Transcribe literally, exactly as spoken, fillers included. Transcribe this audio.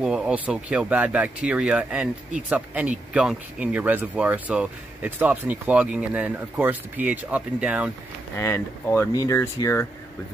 Will also kill bad bacteria and eats up any gunk in your reservoir, so it stops any clogging. And then of course the pH up and down, and all our meters here. We've